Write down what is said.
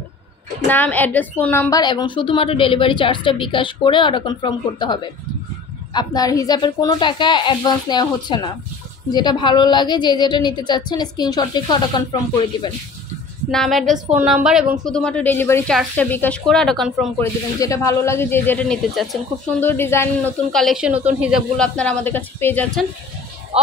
নাম, address, phone number এবং শুধুমাত্র ডেলিভারি চার্জটা বিকাশ করে অর্ডার কনফার্ম করতে হবে। আপনার হিজাবের কোনো টাকা অ্যাডভান্স নেওয়া হচ্ছে না। যেটা ভালো লাগে, যে যেটা নিতে চাচ্ছেন স্ক্রিনশট রেখে অর্ডার কনফার্ম করে দিবেন। নাম, address, phone number এবং শুধুমাত্র ডেলিভারি চার্জটা বিকাশ করে অর্ডার কনফার্ম করে দিবেন। যেটা ভালো লাগে, যে যেটা নিতে চাচ্ছেন। খুব সুন্দর ডিজাইন, নতুন কালেকশন, নতুন হিজাবগুলো আপনারা আমাদের কাছে পেয়ে যাচ্ছেন।